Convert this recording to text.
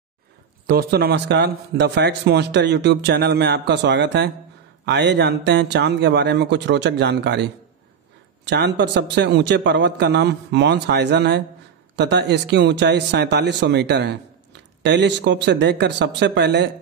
दोस्तों नमस्कार, the facts monster YouTube channel में आपका स्वागत है। आइए जानते हैं चांद के बारे में कुछ रोचक जानकारी। चांद पर सबसे ऊंचे पर्वत का नाम मॉन्स हाइजन है तथा इसकी ऊंचाई 4700 मीटर है। टेलीस्कोप से देखकर सबसे पहले